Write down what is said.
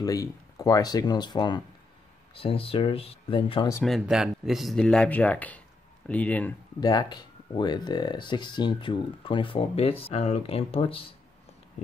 Acquire signals from sensors, then transmit that. This is the LabJack lead-in DAC with 16 to 24 bits analog inputs.